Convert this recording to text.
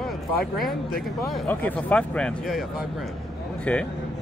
5 grand, they can buy it. Okay, for 5 grand. Yeah, 5 grand. Okay.